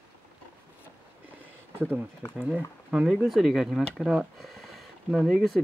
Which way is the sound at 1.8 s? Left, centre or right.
Right.